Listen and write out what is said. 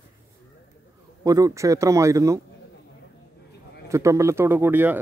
ഒരു ക്ഷേത്രമായിരുന്നു. ചുറ്റമ്പലത്തോടു കൂടിയ.